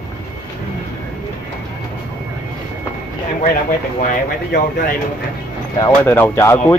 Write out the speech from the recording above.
Em quay là quay từ ngoài, quay tới vô tới đây luôn hả? Dạ, quay từ đầu chợ cuối.